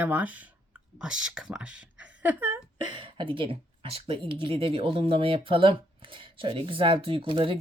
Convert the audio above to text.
Var? Aşk var. Hadi gelin aşkla ilgili de bir olumlama yapalım. Şöyle güzel duyguları.